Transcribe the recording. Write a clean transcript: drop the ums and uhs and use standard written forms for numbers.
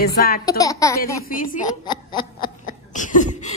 Exacto. Qué difícil.